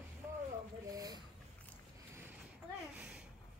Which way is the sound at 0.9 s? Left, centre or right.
Centre.